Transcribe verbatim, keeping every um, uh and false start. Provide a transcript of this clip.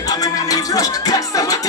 I'm in a leaf rush. Yes,